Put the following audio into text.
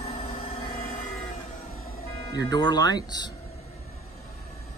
Your door lights.